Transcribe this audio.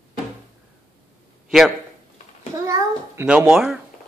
Here. No. No more?